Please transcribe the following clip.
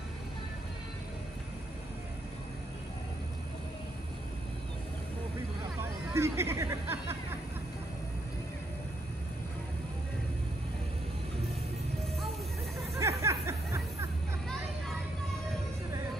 More people than I thought would be here.